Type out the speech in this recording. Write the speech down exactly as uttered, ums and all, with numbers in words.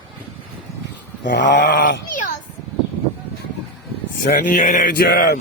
Aa, Seni yeneceğim.